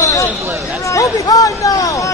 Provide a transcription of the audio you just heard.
Go behind now!